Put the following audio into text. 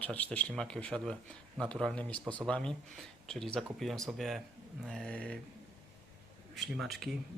Te ślimaki osiadłe naturalnymi sposobami, czyli zakupiłem sobie ślimaczki.